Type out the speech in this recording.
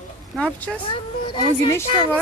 Ne yapacağız? Ama güneş de var.